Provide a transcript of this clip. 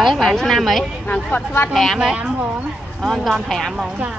ហើយប្រហែលឆ្នាំហី ឡើងស្វាត់ស្វាត់ 5ហី 5ហង អូមិនតាន់5ហ្មង។ ចា។